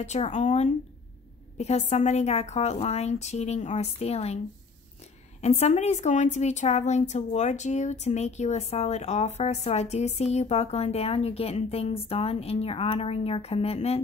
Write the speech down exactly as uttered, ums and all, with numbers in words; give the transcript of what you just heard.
That you're on because somebody got caught lying, cheating, or stealing. And somebody's going to be traveling towards you to make you a solid offer. So I do see you buckling down, you're getting things done, and you're honoring your commitment.